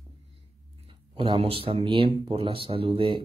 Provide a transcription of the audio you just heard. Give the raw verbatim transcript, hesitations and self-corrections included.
Oramos también por la salud de